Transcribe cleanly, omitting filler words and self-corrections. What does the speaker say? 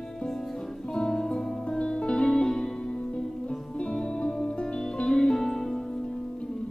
(no speech)